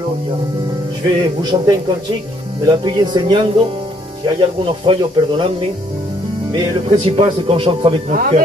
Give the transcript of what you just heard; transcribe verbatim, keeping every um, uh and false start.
Je vais vous chanter un cantique, me la estoy enseñando. Si hay algunos fallos, perdonadme. Mais le principal, c'est qu'on chante avec notre cœur.